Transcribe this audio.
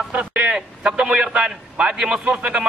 ശബ്ദമുയർത്താൻ ഭാരതീയ മസ്ദൂർ സംഘം.